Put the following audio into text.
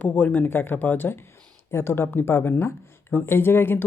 পরিমাণে কাঁকড়া পাওয়া যায়, এতটা আপনি পাবেন না। এবং এই জায়গায় কিন্তু।